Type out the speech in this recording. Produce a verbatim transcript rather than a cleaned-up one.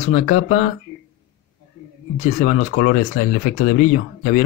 Una capa, ya se van los colores, el efecto de brillo, ¿ya vieron?